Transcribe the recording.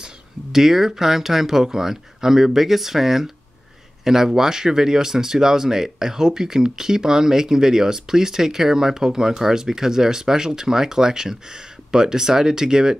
Dear Primetime Pokemon, I'm your biggest fan, and I've watched your videos since 2008. I hope you can keep on making videos. Please take care of my Pokemon cards because they are special to my collection, but decided to give it